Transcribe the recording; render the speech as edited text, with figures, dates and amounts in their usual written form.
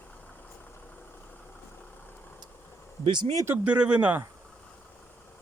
Без міток деревина.